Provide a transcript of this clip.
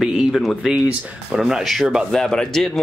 Be even with these, but I'm not sure about that. But I did